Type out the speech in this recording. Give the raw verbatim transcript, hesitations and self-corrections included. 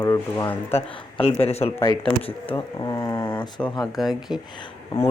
ಹೊರಡುವ ಅಂತ. ಅಲ್ಲಿ ಬೇರೆ ಸ್ವಲ್ಪ ಐಟಮ್ಸ್ ಇತ್ತು. ಸೊ ಹಾಗಾಗಿ.